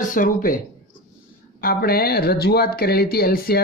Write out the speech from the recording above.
સ્વરૂપે આપણે રજૂઆત કરેલી હતી. એલસીઆર.